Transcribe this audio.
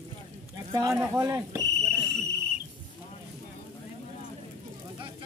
একটা নকলে।